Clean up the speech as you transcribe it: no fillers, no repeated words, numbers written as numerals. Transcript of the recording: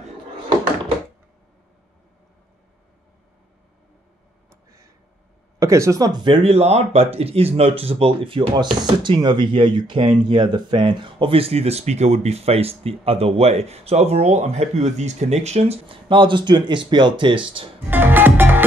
Okay, so it's not very loud, but it is noticeable. If you are sitting over here, you can hear the fan. Obviously, the speaker would be faced the other way. So overall, I'm happy with these connections. Now I'll just do an SPL test.